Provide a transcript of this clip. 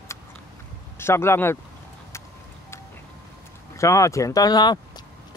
相当的香辣甜，但是它。